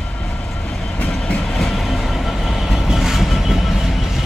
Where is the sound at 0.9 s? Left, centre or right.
Left.